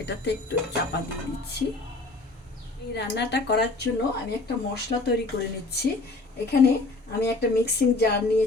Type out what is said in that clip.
এটাতে একটু চাপা দিয়ে দিচ্ছি। এই রান্নাটা করার জন্য আমি একটা মশলা তৈরি করে নিচ্ছি। এখানে আমি একটা মিক্সিং জার নিয়ে।